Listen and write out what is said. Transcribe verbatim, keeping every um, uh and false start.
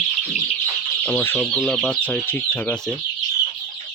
আমার সবগুলা বাচ্চাই ঠিকঠাক আছে।